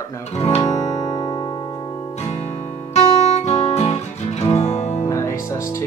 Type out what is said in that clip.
Note. And then A sus2.